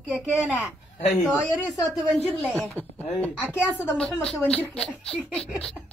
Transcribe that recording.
Kekeena. Soo yariisoo 10 jir le eh. Akeensada muxuma 10 jirka.